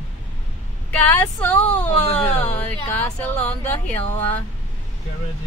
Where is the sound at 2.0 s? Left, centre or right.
Left.